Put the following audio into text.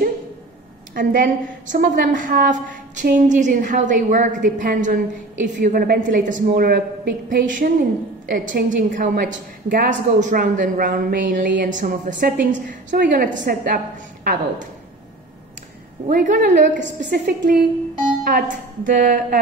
And then some of them have changes in how they work, depends on if you're going to ventilate a small or a big patient, in changing how much gas goes round and round mainly, and some of the settings. So we're going to set up adult. We're going to look specifically at the